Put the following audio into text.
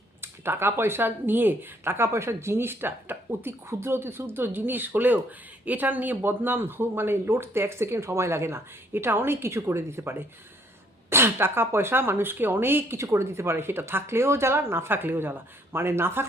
টাকা পয়সা নিয়ে, টাকা পয়সার জিনিসটা একটা অতি ক্ষুদ্র অতি ক্ষুদ্র জিনিস হলেও এটা নিয়ে বদনাম মানে লড়তে এক সেকেন্ড সময় লাগে না। এটা অনেক কিছু করে দিতে পারে। টাকা পয়সা মানুষকে অনেক কিছু করে দিতে পারে, সেটা থাকলেও জ্বালা, না থাকলেও জ্বালা। মানে না থাকলে।